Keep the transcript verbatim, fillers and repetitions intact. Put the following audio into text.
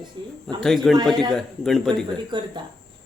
थंय गणपती गणपती गणपती करता.